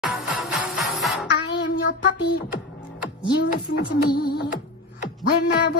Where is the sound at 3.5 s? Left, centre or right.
Left.